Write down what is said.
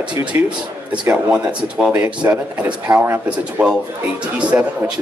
Two tubes. It's got one that's a 12AX7, and its power amp is a 12AT7, which